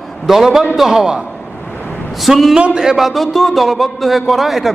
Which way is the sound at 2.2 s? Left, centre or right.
Centre.